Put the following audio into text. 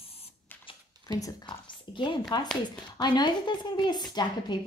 Prince of Cups. Again, Pisces. I know that there's going to be a stack of people.